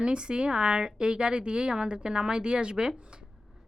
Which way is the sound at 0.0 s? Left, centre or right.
Right.